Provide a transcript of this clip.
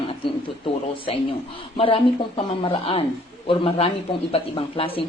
Aking ituturo sa inyo. Marami pong pamamaraan or marami pong iba't ibang klaseng